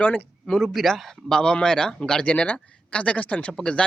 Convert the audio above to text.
অনেক মুরব্বীরা, বাবা মায়েরা, গার্জেনেরা কাজাখস্তান সম্পর্কে জানে।